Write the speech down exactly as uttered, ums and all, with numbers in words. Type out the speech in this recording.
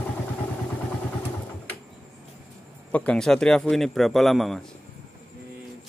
Pegang Satria Fu ini berapa lama, Mas? Ini.